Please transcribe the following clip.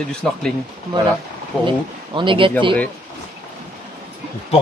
Du snorkeling. Voilà. Pour vous. On est gâtés.